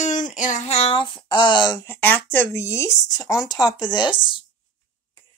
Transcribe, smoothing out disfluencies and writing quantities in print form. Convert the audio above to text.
And a half of active yeast on top of this.